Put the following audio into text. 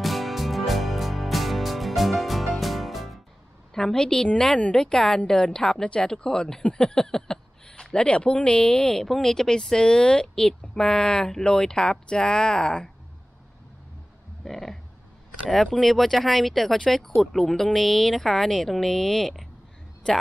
ทำให้ดินแน่นด้วยการเดินทับนะจ๊ะทุกคน แล้วเดี๋ยวพรุ่งนี้จะไปซื้ออิฐมาโรยทับจ้า แล้วพรุ่งนี้ว่าจะให้มิสเตอร์เขาช่วยขุดหลุมตรงนี้นะคะเนี่ยตรงนี้ จะ